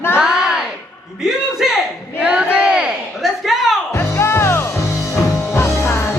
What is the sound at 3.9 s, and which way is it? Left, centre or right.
Music, left.